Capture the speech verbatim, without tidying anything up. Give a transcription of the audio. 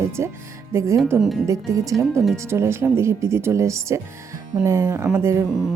হয়েছে দেখছিলাম তো, দেখতে গেছিলাম, তো নিচে চলে আসলাম, দেখি প্রীতি চলে এসছে, মানে আমাদের।